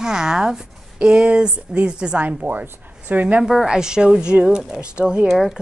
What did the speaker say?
Have is these design boards. So remember I showed you, they're still here.